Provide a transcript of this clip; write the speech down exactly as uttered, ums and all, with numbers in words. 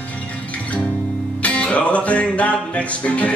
Oh, the thing that makes me.